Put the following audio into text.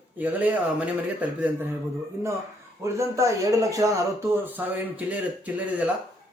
ಈಗಾಗಲೇ ಮನೆ ಮನೆಗೆ ತಲುಪಿದೆ ಅಂತ ಹೇಳ್ಬೋದು. ಇನ್ನು ಉಳಿದಂಥ 2,60,000 ಏನು ಚಿಲ್ಲರೆ ಚಿಲ್ಲರೆ ಇದೆಯಲ್ಲ.